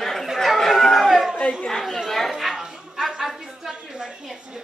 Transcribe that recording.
I get stuck here and I can't see.